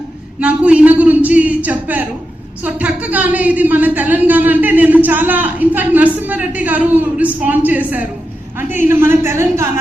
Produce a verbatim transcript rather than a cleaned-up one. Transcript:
నాకు ఈయన గురించి చెప్పారు. సో టక్కగానే ఇది మన తెలంగాణ అంటే నేను చాలా, ఇన్ఫాక్ట్ నరసింహారెడ్డి గారు రెస్పాండ్ చేశారు. అంటే ఈయన మన తెలంగాణ.